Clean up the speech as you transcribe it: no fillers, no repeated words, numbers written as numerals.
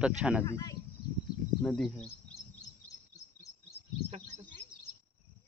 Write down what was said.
अच्छा नदी है।